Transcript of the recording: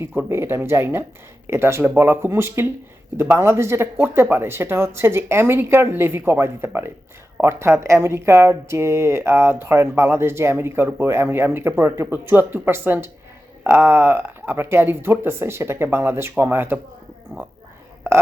করবে এটা আমি জানি না, এটা আসলে বলা খুব মুশকিল। কিন্তু বাংলাদেশ যেটা করতে পারে সেটা হচ্ছে যে আমেরিকার লেভি কমায় দিতে পারে। অর্থাৎ আমেরিকার যে ধরেন বাংলাদেশ যে আমেরিকার উপর, আমেরিকার প্রোডাক্টের উপর 74% আপনার ট্যারিফ ধরতেছে, সেটাকে বাংলাদেশ কমায় হয়তো।